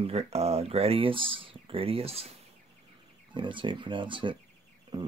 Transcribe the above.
Gradius. I think that's how you pronounce it.